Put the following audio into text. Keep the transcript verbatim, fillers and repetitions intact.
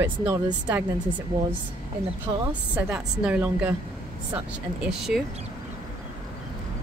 It's not as stagnant as it was in the past, so that's no longer such an issue.